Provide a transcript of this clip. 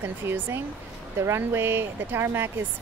Confusing. The runway, the tarmac is